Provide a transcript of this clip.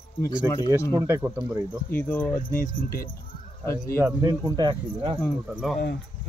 Mix ಮಾಡಿ. ಎಷ್ಟು ಕುಂಟೆ ಕೊತ್ತಂಬರಿ ಇದು? ಇದು 15 ಕುಂಟೆ. ಈಗ 15 ಕುಂಟೆ ಹಾಕಿದ್ದೀರಾ ಟೋಟಲ್ಲು?